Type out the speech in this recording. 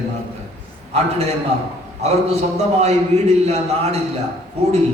ആട്ടിടയന്മാർ അവർക്ക് സ്വന്തമായി വീടില്ല, നാടില്ല, കൂടില്ല.